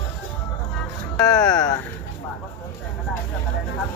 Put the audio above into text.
เออ